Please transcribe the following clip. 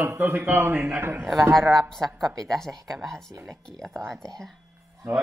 On tosi kauniin näköinen. Ja vähän rapsakka pitäisi ehkä vähän sillekin jotain tehdä. No.